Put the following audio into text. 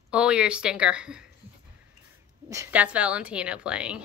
Oh, you're a stinker. That's Valentina playing.